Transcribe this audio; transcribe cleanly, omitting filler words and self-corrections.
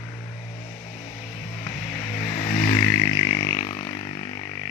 (no speech)